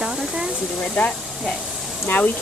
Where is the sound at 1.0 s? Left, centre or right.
Left.